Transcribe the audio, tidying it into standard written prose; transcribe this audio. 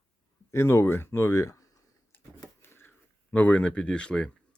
І нові новини підійшли.